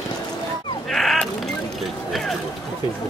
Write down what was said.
Facebook.